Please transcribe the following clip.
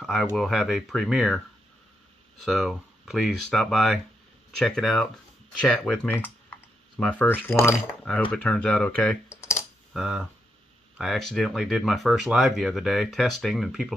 I will have a premiere. So please stop by, check it out, chat with me. It's my first one. I hope it turns out okay. I accidentally did my first live the other day testing, and people